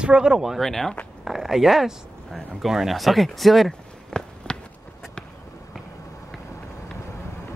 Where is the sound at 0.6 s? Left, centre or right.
Centre.